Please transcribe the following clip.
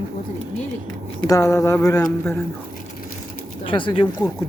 Смотри, Мелик. Да, берем, берем. Сейчас идем курку.